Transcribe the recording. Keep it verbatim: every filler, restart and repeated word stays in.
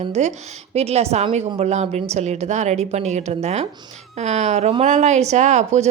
வந்து வீட்டில் சாமி கும்பிடலாம் அப்படின்னு சொல்லிட்டு தான் ரெடி பண்ணிக்கிட்டு இருந்தேன். ரொம்ப நாள் ஆயிடுச்சா பூஜை.